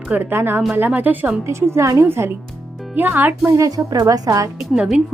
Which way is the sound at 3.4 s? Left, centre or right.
Right.